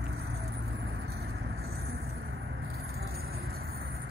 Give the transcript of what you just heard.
(no speech)